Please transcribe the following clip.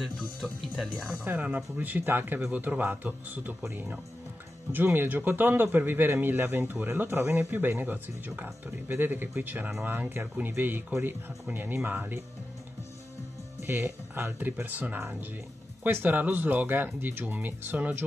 Del tutto italiano. Questa era una pubblicità che avevo trovato su Topolino. Giumi il giocotondo per vivere mille avventure, lo trovi nei più bei negozi di giocattoli. Vedete che qui c'erano anche alcuni veicoli, alcuni animali e altri personaggi. Questo era lo slogan di Giumi: sono